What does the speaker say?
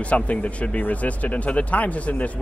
Something that should be resisted. And so the Times is in this